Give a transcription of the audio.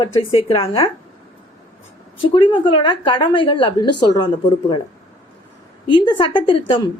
சேர்க்கிறாங்க. So குடிமக்களோட கடமைகள் அப்படின்னு சொல்றோம் அந்த பொறுப்புகளை. இந்த சட்ட திருத்தம்.